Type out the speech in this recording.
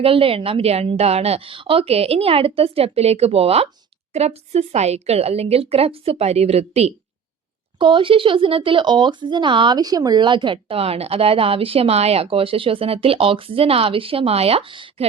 കളുടെ എണ്ണം 2 ആണ്. ഓക്കെ, ഇനി അടുത്ത സ്റ്റെപ്പിലേക്ക് പോവാം. ക്രെബ്സ് സൈക്കിൾ അല്ലെങ്കിൽ ക്രെബ്സ് പരിവൃത്തി. കോശശ്വസനത്തിൽ ഓക്സിജൻ ആവശ്യമുള്ള ഘട്ടമാണ്. അതായത് ആവശ്യമായ കോശശ്വസനത്തിൽ ഓക്സിജൻ ആവശ്യമായ